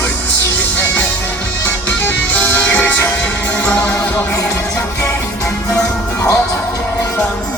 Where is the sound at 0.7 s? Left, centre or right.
Left.